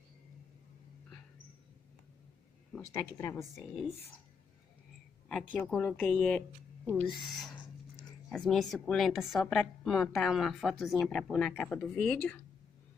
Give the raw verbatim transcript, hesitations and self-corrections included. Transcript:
Vou mostrar aqui pra vocês. Aqui eu coloquei os, as minhas suculentas só pra montar uma fotozinha pra pôr na capa do vídeo.